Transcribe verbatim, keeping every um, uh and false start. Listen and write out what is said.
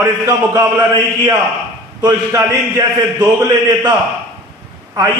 और इसका मुकाबला नहीं किया तो स्टालिन जैसे दोगले नेता। आइए।